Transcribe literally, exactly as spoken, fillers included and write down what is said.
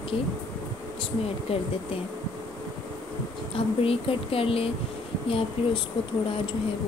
के उसमें ऐड कर देते हैं। आप बारीक कट कर लें या फिर उसको थोड़ा जो है वो।